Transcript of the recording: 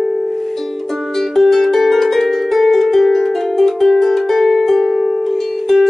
(no speech)